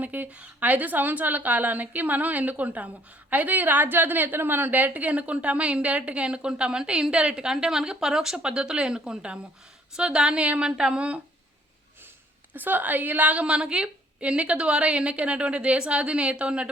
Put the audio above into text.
మనకి 5 సంవత్సరాల కాలానికి మనం ఎన్నుకుంటాము. అయితే ఈ రాజ్యాధినేతను మనం డైరెక్ట్గా ఎన్నుకుంటామా, ఇండైరెక్ట్గా ఎన్నుకుంటామంటే ఇండైరెక్ట్గా, అంటే మనకి పరోక్ష పద్ధతిలో ఎన్నుకుంటాము. సో దాన్ని ఏమంటాము? సో ఇలాగ మనకి ఎన్నిక ద్వారా ఎన్నికైనటువంటి దేశాధినేత ఉన్నటువంటి.